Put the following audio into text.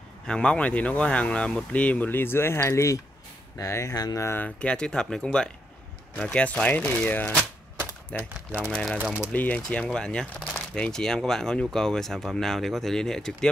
Hàng móc này thì nó có hàng là 1 ly, 1 ly rưỡi, 2 ly. Đấy, hàng ke chữ thập này cũng vậy. Và ke xoáy thì đây, dòng này là dòng 1 ly anh chị em các bạn nhé. Thì anh chị em các bạn có nhu cầu về sản phẩm nào thì có thể liên hệ trực tiếp.